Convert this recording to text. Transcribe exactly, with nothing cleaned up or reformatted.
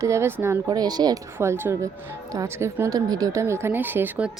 যাবে, স্নান করে এসে আর কি ফল চড়বে। তো আজকের মতন ভিডিওটা আমি এখানে শেষ করছি।